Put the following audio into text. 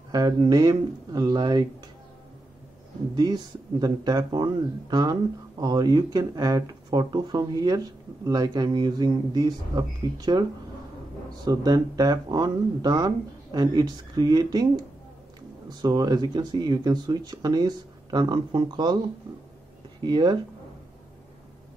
Add name like this, then tap on done, or you can add photo from here, like I'm using this a picture. So then tap on done and it's creating. So as you can see, you can switch on is turn on phone call here.